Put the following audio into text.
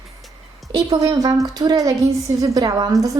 I powiem Wam, które leginsy wybrałam.